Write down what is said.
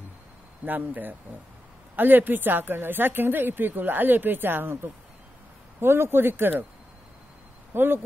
Nam de ko. Ale pi cha kana, saking de ipi kula ale pi cha hang tu. Holu kuri kerek. Holu.